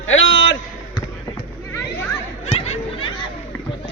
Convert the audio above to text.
Head on.